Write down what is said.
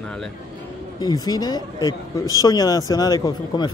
Infine, sogna la nazionale come